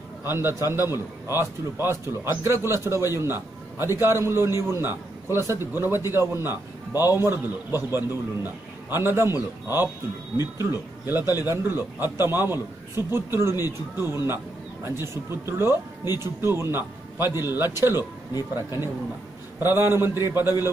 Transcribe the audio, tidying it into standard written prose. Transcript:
అంద చందములు, ఆస్తులు పాస్తులు, అగ్రకులస్తుడవై ఉన్న, అధికారములో నీవున్న, కులసతి గుణవతిగా ఉన్న, బావమరుదులు బహుబంధువులున్న, అన్నదమ్ములు, ఆప్తులు, మిత్రులు, ఇలతల్లిదండ్రులు, అత్తమామలు, సుపుత్రులు నీ చుట్టూ ఉన్న, మంచి సుపుత్రులు నీ చుట్టూ ఉన్న, 10 లక్షలు నీ ప్రక్కనే ఉన్నా, ప్రధానమంత్రి పదవిలో.